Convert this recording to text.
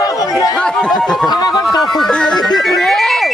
มาคนโกง